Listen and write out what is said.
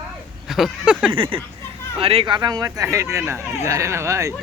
আরে কথা মুখে উঠবে না, জানে না ভাই।